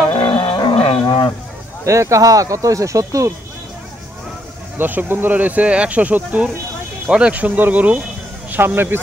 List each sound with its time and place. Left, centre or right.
0.1 s roaring cats: left
1.0 s a sound: left
1.9 s speech: right
4.7 s speech: right